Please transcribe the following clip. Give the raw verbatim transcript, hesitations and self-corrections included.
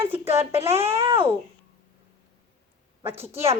มันสิเกินไปแล้ว บักขี้เกียจ.